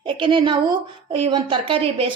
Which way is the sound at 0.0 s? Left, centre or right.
Right.